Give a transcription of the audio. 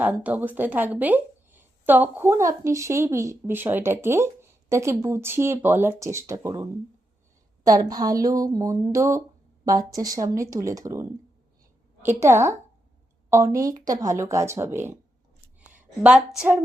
শান্ত অবস্থায় থাকবে, তখন আপনি সেই বিষয়টাকে তাকে বুঝিয়ে বলার চেষ্টা করুন। তার ভালো মন্দ বাচ্চার সামনে তুলে ধরুন। এটা অনেকটা ভালো কাজ হবে। বাচ্চার।